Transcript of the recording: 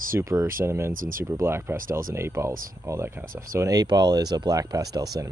Super cinnamons and super black pastels and 8 balls, all that kind of stuff. So an 8 ball is a black pastel cinnamon.